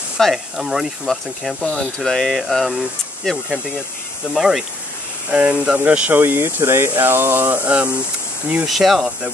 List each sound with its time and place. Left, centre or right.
0.2 s speech: centre
1.7 s speech: centre
4.3 s speech: centre; by 7.9 s right
8.6 s speech: centre